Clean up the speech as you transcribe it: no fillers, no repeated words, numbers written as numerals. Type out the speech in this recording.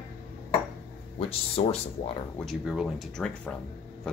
Which source of water would you be willing to drink from for